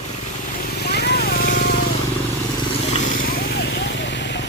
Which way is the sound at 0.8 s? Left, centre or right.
Left.